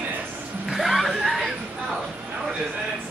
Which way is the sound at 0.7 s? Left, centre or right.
Centre.